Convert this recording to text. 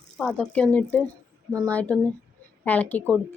അപ്പോൾ അതൊക്കെ ഒന്നിട്ട് നന്നായിട്ടൊന്ന് ഇളക്കി കൊടുക്കുക.